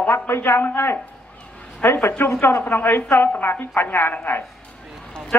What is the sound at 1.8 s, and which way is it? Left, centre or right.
A woman's voice, left.